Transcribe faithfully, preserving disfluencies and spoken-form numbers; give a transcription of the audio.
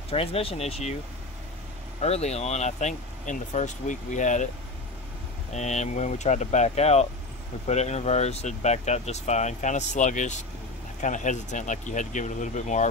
Transmission issue early on, I think in the first week we had it, and when we tried to back out, we put it in reverse, it backed out just fine. Kind of sluggish, kind of hesitant, like you had to give it a little bit more.